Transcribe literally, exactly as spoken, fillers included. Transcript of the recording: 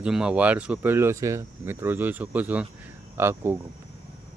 બાજુમાં વાડ સોંપેલો છે. મિત્રો, જોઈ શકો છો આખું.